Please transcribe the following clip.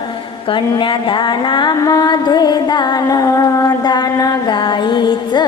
कन्यादानामध्ये दान दान गाईचं.